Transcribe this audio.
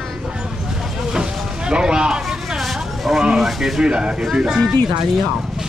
拢啊，拢啊，来鸡腿来啊，鸡腿来。基地台你好。